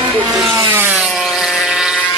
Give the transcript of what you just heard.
(no speech)